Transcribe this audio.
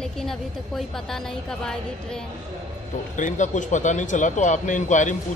लेकिन अभी तक कोई पता नहीं कब आएगी ट्रेन। तो ट्रेन का कुछ पता नहीं चला, तो आपने इंक्वायरी में?